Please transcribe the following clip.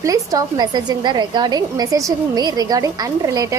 Please stop messaging me regarding unrelated.